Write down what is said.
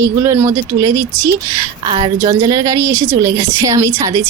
এইগুলো এর মধ্যে তুলে দিচ্ছি। আর জঞ্জালের গাড়ি এসে চলে গেছে, আমি ছাদে।